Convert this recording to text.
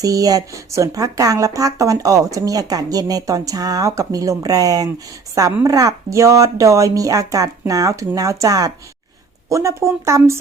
ซียส ส่วนภาคกลางและภาคตะวันออกจะมีอากาศเย็นในตอนเช้ากับมีลมแรงสำหรับยอดดอยมีอากาศหนาวถึงหนาวจัด อุณหภูมิต่ำ